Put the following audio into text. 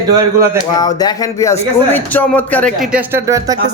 Drawer গুলা দেখেন। Wow, দেখেন ভিউয়ার্স, খুবই চমৎকার একটি টেস্টার ড্রয়ার থাকতেছে।